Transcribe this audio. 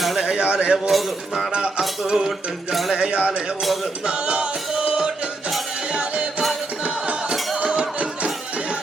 കളയാലെ പോകുന്നടാ, അർത്തോട്ടും കളയാലെ പോകുന്നടാ.